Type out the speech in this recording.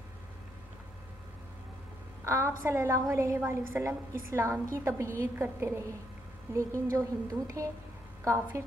आप सल्लल्लाहु अलैहि वसल्लम इस्लाम की तबलीग करते रहे, लेकिन जो हिंदू थे, काफिर।